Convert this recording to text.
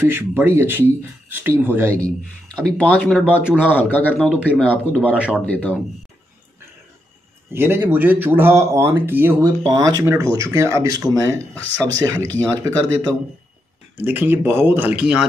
Fish बड़ी अच्छी steam हो जाएगी। अभी 5 मिनट बाद चूल्हा हल्का करता हूँ तो फिर मैं आपको दोबारा शॉट देता हूँ। ये ना जी मुझे चूल्हा ऑन किए हुए 5 मिनट हो चुके हैं। अब इसको मैं सबसे हल्की आंच पे कर देता हूँ। देखें ये बहुत हल्की आंच।